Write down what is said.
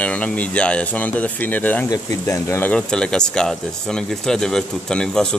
Erano a migliaia, sono andate a finire anche qui dentro, nella grotta delle cascate, si sono infiltrate per tutto, hanno invaso.